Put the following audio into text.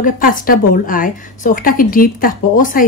লগে পাঁচটা বোল আয়, সো ওটা কি ডিপ থাকবো, ও সাইজ।